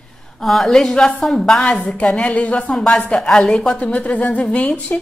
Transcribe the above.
Legislação básica, né? Legislação básica, a Lei 4.320.